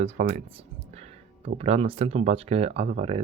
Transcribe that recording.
Z Walencji. Dobra, następną baczkę Alvarez.